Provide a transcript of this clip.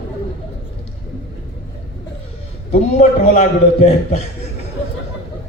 ತುಂಬ ಟ್ರೋಲ್ ಆಗ್ಬಿಡುತ್ತೆ ಅಂತ.